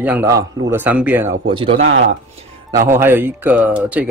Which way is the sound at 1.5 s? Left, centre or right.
Right.